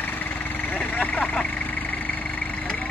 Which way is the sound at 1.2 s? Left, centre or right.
Centre.